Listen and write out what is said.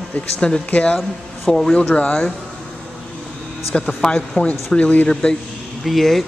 Extended cab, four-wheel drive. It's got the 5.3 liter big V8.